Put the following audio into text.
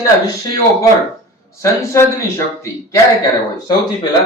વિષયો પર સંસદની શક્તિ ક્યારે ક્યારે હોય? સૌથી પહેલા.